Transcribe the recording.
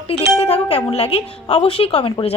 দেখতে থাকো, কেমন লাগে অবশ্যই কমেন্ট করে।